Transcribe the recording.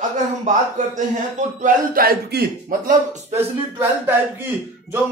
अगर हम बात करते हैं तो 12 टाइप की, मतलब स्पेशली 12 टाइप की जो।